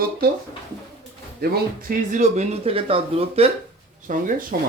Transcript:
দূরত্ব এবং 30 বিন্দু থেকে তার দূরত্বের সঙ্গে সমান।